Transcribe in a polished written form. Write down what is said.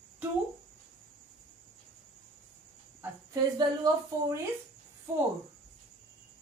2. Face value of 4 is 4.